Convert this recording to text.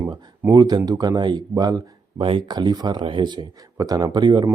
મૂળ ધંધુકાના ઇકબાલભાઈ ખલીફા રહે છે. પોતાના પરિવારમાં.